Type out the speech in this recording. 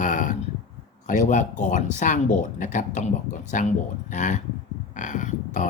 เขาเรียกว่าก่อนสร้างโบสถ์นะครับ ต้องบอกก่อนสร้างโบสถ์นะ ตอ